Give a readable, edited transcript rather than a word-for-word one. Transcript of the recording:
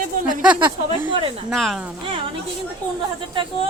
বললাম, এটা কিন্তু সবাই করে না। না না না। হ্যাঁ, অনেকে কিন্তু 15,000 টাকাও।